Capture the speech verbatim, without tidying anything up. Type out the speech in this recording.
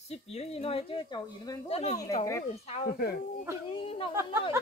สิบปีนี่น้อยเจ้าเจ้าอินมันบ่มีอะไรเกรด Sao? Nó.